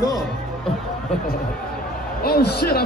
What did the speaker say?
Oh shit! I